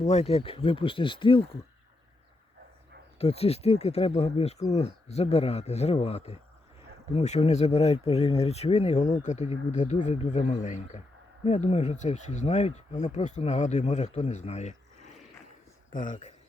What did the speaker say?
Буває, як випустить стрілку, то ці стрілки треба обов'язково забирати, зривати. Тому що вони забирають поживні речовини, і головка тоді буде дуже-дуже маленька. Ну, я думаю, що це всі знають, але просто нагадую, може, хто не знає. Так.